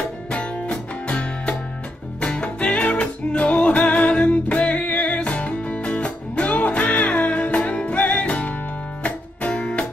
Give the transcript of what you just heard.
There is no hiding place, no hiding place.